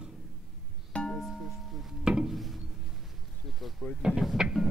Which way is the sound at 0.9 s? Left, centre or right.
Left.